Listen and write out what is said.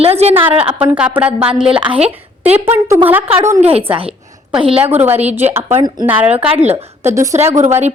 जे नारळ आपण कापडात बांधलेलं आहे ते पण तुम्हाला काढून घ्यायचं आहे. पहिल्या गुरुवारी जे आपण नारळ काढलं तर दुसऱ्या गुरुवारी.